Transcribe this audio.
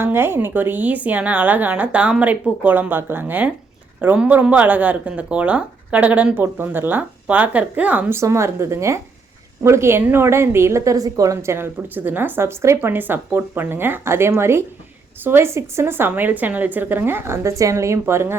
வாங்க இன்றைக்கி ஒரு ஈஸியான அழகான தாமரைப்பூ கோலம் பார்க்கலாங்க. ரொம்ப ரொம்ப அழகாக இருக்குது இந்த கோலம். கடகடன்னு போட்டு வந்துடலாம். பார்க்கறக்கு அம்சமாக இருந்ததுங்க. உங்களுக்கு என்னோட இந்த இல்லத்தரசி கோலம் சேனல் பிடிச்சதுன்னா சப்ஸ்கிரைப் பண்ணி சப்போர்ட் பண்ணுங்கள். அதே மாதிரி சுவை சிக்ஸ்னு சமையல் சேனல் வச்சுருக்கிறேங்க, அந்த சேனலையும் பாருங்கள்.